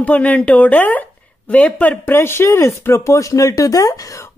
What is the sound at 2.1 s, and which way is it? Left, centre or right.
Speech, left.